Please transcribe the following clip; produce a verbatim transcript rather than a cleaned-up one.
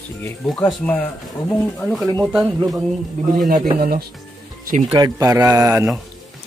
Sige, bukas ma huwag mong ano kalimutan, Globe ang bibili natin ano SIM card para ano.